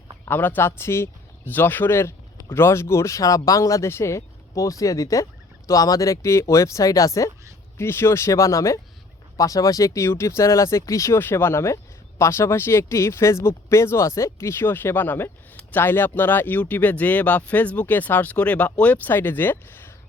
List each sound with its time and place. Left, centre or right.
0.3 s speech: left
7.8 s speech: left
11.2 s speech: left